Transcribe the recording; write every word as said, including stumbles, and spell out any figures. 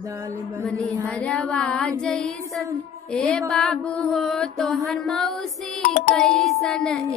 बनिहरवा जैसन। ए बाबू हो तोहर मौसी कैसन।